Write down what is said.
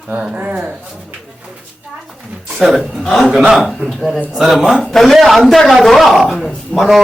సరే. ఓకేనా? సరేమ్మా. తల్లి, అంతేకాదు మనం.